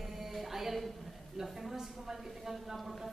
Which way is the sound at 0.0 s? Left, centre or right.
Centre.